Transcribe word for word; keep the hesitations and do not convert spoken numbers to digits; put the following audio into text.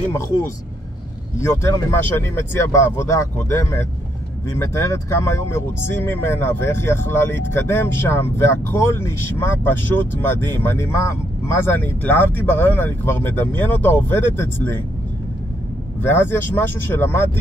אחוז יותר ממה שאני מציע בעבודה הקודמת, והיא מתארת כמה היו מרוצים ממנה ואיך היא יכלה להתקדם שם, והכל נשמע פשוט מדהים. אני מה, מה זה, אני התלהבתי ברעיון, אני כבר מדמיין אותה עובדת אצלי. ואז יש משהו שלמדתי.